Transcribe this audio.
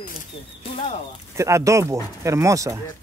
Chulada, va. Adobo, hermosa.